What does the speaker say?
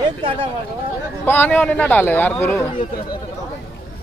पानी वानी ना डाले यार गुरु।